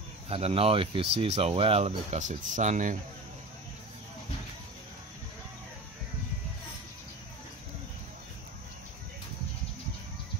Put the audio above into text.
I don't know if you see so well because it's sunny.